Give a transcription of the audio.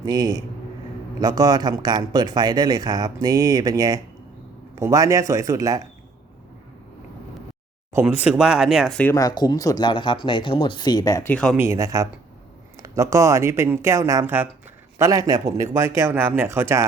นี่ แล้วก็ทำการเปิดไฟได้เลยครับ นี่เป็นไง ผมว่าเนี่ยสวยสุดแล้ว ผมรู้สึกว่าอันเนี้ยซื้อมาคุ้มสุดแล้วนะครับ ในทั้งหมด 4 แบบที่เขามีนะครับ แล้วก็อันนี้เป็นแก้วน้ำครับ ตอนแรกเนี่ยผมนึกว่าแก้วน้ำเนี่ยเขาจะ